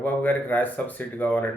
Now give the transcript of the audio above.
బాబు గారికి రాజ్యసభ సీటు కావాలంటే.